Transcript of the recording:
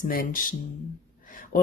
Menschen.